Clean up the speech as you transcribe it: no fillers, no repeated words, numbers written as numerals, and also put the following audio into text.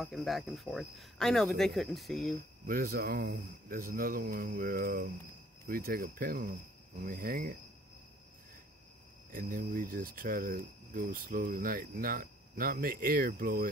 Walking back and forth. I know, but they couldn't see you. But there's another one where we take a pendulum and we hang it, and then we just try to go slowly, not make air blow it.